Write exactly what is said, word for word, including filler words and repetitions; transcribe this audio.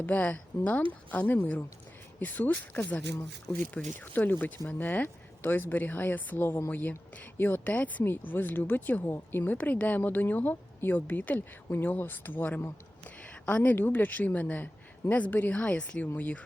Тебе нам, а не миру. Ісус сказав йому у відповідь: Хто любить мене, той зберігає слово моє. І Отець мій возлюбить його, і ми прийдемо до нього, і обитель у нього створимо. А не люблячий мене, не зберігає слів моїх.